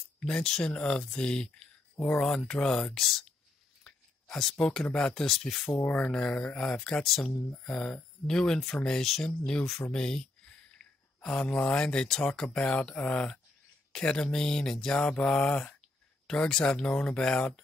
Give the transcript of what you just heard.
mention of the war on drugs. I've spoken about this before, and I've got some new information, new for me, online. They talk about ketamine and Yaba, drugs I've known about.